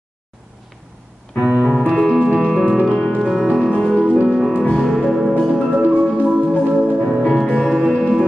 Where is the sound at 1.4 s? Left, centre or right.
Centre.